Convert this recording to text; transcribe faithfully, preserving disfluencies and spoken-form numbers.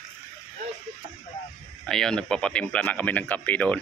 Ayun, nagpapatimpla na kami ng kape doon.